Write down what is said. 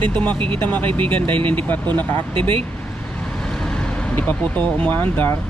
Ito makikita mga kaibigan dahil hindi pa ito naka-activate, hindi pa po ito umaandar.